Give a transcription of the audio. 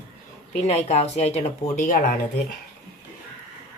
പിന്നെ അതിക്ക് ആവശ്യമായിട്ടുള്ള പൊടികളാണിത്.